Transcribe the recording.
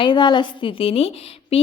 ఆయుధాల స్థితిని.